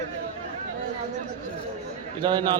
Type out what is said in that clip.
24.